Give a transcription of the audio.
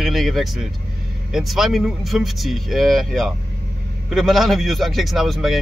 Relais gewechselt. In 2 Minuten 50, ja. Könnt ihr meine anderen Videos anklicken, aber es ist mal.